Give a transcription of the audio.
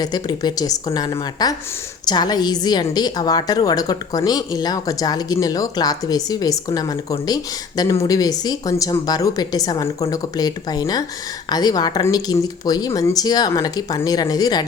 అయితే ప్రిపేర్ చేసుకున్నాను అనమాట. చాలా ఈజీ అండి. ఆ వాటర్ వడగొట్టుకొని ఇలా ఒక జాలి గిన్నెలో క్లాత్ వేసి వేసుకున్నాం అనుకోండి, దాన్ని ముడి వేసి కొంచెం బరువు పెట్టేసాం అనుకోండి ఒక ప్లేట్ పైన, అది వాటర్ అన్నీ కిందికి పోయి మంచిగా మనకి పన్నీర్ అనేది రెడీ.